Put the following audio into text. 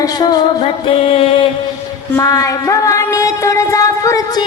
शोभते. माय भवानी तुळजापूरची.